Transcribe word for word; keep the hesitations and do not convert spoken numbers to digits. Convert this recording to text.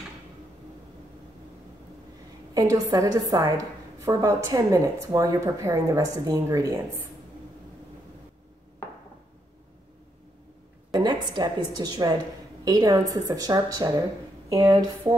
And you'll set it aside for about ten minutes while you're preparing the rest of the ingredients. The next step is to shred eight ounces of sharp cheddar and four